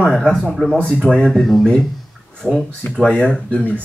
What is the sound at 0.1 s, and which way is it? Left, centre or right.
Speech, centre.